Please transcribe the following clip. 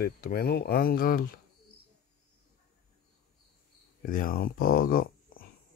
Detto menu angle, vediamo un poco.